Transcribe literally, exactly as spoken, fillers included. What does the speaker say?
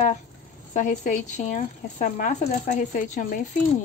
Essa receitinha, essa massa dessa receitinha bem fininha.